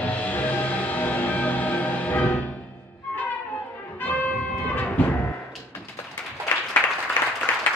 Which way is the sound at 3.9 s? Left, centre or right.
Left.